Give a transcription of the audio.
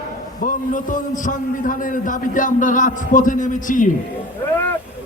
এবং নতুন সংবিধানের দাবিতে আমরা রাজপথে নেমেছি।